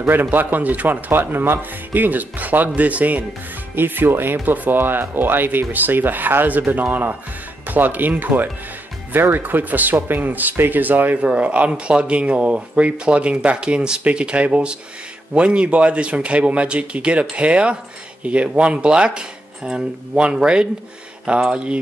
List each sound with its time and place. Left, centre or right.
0.0 s speech: right
1.2 s speech: right
3.7 s speech: right
11.1 s speech: right
21.4 s speech: centre